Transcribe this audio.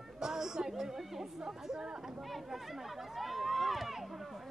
Not exactly my full self. I got my dress and my dress.